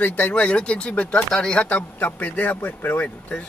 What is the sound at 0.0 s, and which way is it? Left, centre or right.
A man's voice, left.